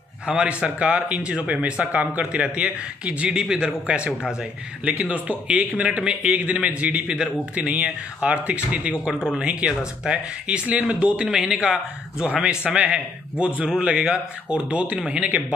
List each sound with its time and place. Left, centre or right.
0.3 s a man's voice: centre